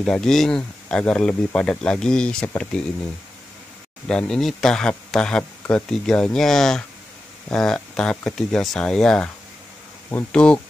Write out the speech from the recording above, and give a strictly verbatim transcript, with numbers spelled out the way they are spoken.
Daging agar lebih padat lagi seperti ini. Dan ini tahap-tahap ketiganya, eh, tahap ketiga saya untuk.